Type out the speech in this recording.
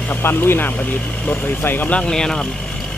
ถ้าปั่นลุยน้ำก็ดีรถก็สิใส่กำลังแน่นะครับ